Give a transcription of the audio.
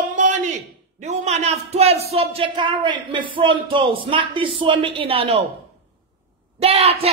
Money. The woman have 12 subject and rent me front house, not this one me in and now. They are.